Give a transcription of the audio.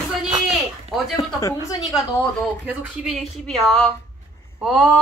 봉순이 어제부터 봉순이가 너 계속 11 10이야.